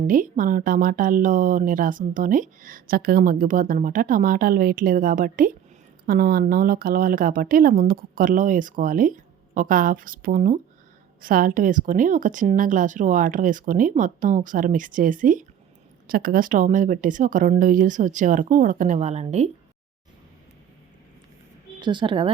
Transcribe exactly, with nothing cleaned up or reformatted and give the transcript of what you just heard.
మనం టమాటాల్లోని రసంతోనే చక్కగా మగ్గిపోద్ది అనమాట. టమాటాలు వేయట్లేదు కాబట్టి మనం అన్నంలో కలవాలి కాబట్టి ఇలా ముందు కుక్కర్లో వేసుకోవాలి. ఒక half spoon salt వేసుకొని ఒక చిన్న గ్లాసులు వాటర్ వేసుకొని మొత్తం ఒకసారి మిక్స్ చేసి చక్కగా స్టవ్ మీద పెట్టేసి ఒక రెండు విజిల్స్ వచ్చే వరకు ఉడకనివ్వాలండి. చూసారు కదా.